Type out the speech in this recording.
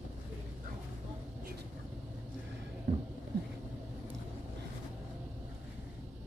No, she's.